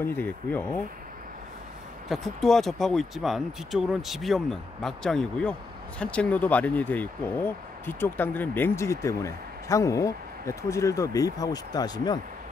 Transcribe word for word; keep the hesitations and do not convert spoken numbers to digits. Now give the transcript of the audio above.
되겠고요. 자, 국도와 접하고 있지만 뒤쪽으로는 집이 없는 막장이고요. 산책로도 마련이 되어 있고 뒤쪽 땅들은 맹지이기 때문에 향후 토지를 더 매입하고 싶다 하시면